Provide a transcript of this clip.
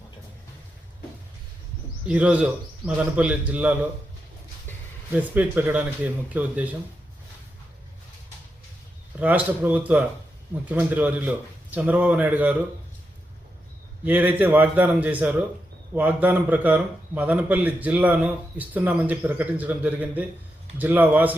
ఈరోజు మదనపల్లి జిల్లాలో press meet పెట్టడానికి ముఖ్య ఉద్దేశం, రాష్ట్ర ప్రభుత్వ ముఖ్యమంత్రి వర్యులు చంద్రబాబు నాయుడు గారు ఏదైతే వాగ్దానం చేశారో వాగ్దానం ప్రకారం మదనపల్లి జిల్లాను ఇస్తున్నామని చెప్పి ప్రకటించడం జరిగింది. జిల్లా వాసులు.